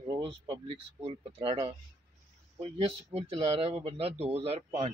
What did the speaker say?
रोज़ public school पतराड़ा, और ये school चला रहा है वो बंदा 2005।